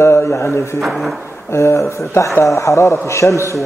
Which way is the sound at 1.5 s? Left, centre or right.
Left.